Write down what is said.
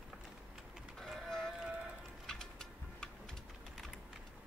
(no speech)